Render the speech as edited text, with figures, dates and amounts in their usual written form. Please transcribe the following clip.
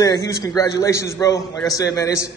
Huge congratulations, bro. Like I said, man, it's